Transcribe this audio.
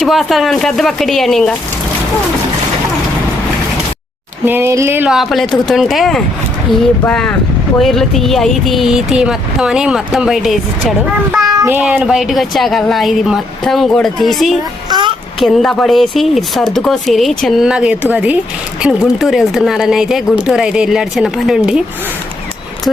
పోస్తాను కానీ పెద్ద బక్కడి ఇవ్వండి. ఇంకా నేను వెళ్ళి లోపల ఎతుకుతుంటే ఈ వైర్లు తీయి, అవి తీయి, ఈ తీయి మొత్తం అని మొత్తం బయట వేసి ఇచ్చాడు. నేను బయటకు వచ్చాకల్లా ఇది మొత్తం కూడా తీసి కింద పడేసి, ఇది సర్దుకో సిరి, చిన్నగా ఎత్తుకది, నేను గుంటూరు వెళ్తున్నానని అయితే గుంటూరు అయితే వెళ్ళాడు చిన్న పని ఉండి.